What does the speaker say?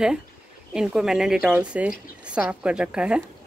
है, इनको मैंने डेटॉल से साफ़ कर रखा है।